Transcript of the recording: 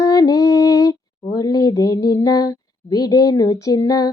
ನಾನೇ ಒಲಿದೆ ನಿನ್ನ ಬಿಡೆನು ಚಿನ್ನ.